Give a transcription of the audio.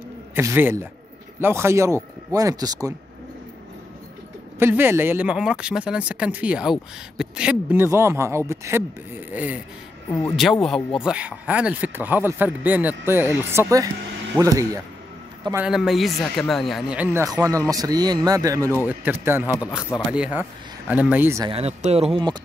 في فيلا. لو خيروك وين بتسكن؟ في الفيلا يلي ما عمركش مثلا سكنت فيها، أو بتحب نظامها، أو بتحب جوها ووضعها. هذا الفكرة، هذا الفرق بين السطح والغية. طبعا أنا مميزها كمان، يعني عندنا اخواننا المصريين ما بيعملوا الترتان هذا الأخضر عليها، أنا مميزها يعني الطير هو.